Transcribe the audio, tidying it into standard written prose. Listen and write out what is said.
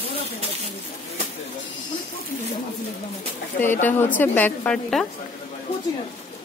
তো এটা হচ্ছে ব্যাক পার্টটা।